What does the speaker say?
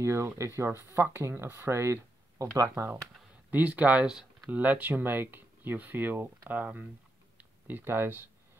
You if you're fucking afraid of black metal. These guys let you make you feel, these guys.